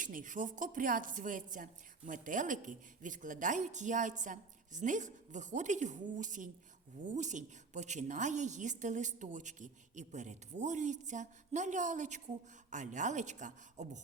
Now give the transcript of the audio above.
Шовкопряд зветься. Метелики відкладають яйця. З них виходить гусінь. Гусінь починає їсти листочки і перетворюється на лялечку, а лялечка.